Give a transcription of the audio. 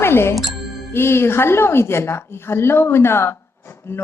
ಆಮೇಲೆ ಈ ಹಲ್ಲುನೋವು ಇದೆಯಲ್ಲ, ಈ ಹಲ್ಲುನೋವಿನ.